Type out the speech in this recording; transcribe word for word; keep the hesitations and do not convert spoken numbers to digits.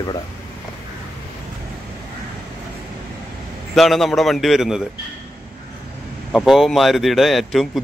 ഇവിടെ ഇതാണ് നമ്മുടെ വണ്ടി വരുന്നത്. അപ്പോൾ മാരുതിയുടെ ഏറ്റവും പുതിയ